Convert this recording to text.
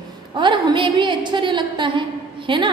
और हमें भी आश्चर्य लगता है, है ना?